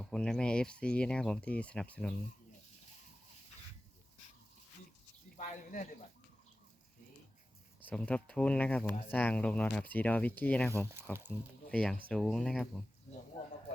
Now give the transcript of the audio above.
อบคุณแม่ FC นะครับผมที่สนับสนุน สมทบทุนนะครับผมสร้างโรงนอนกับซีดอวิกกี้นะครับผมขอบคุณไปอย่างสูงนะครับผม